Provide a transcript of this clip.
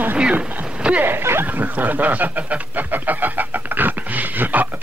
You dick!